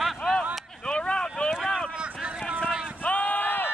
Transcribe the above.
No around, no around. Oh!